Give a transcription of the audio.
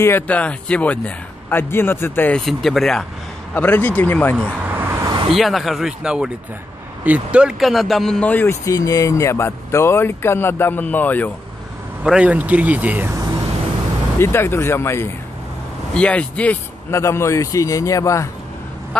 И это сегодня, 11 сентября. Обратите внимание, я нахожусь на улице. И только надо мною синее небо, только надо мною, в районе Киргизии. Итак, друзья мои, я здесь, надо мною синее небо.